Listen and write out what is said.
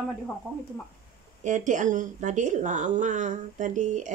Lama di Hong Kong itu, Mak? Ya di anu tadi lama tadi.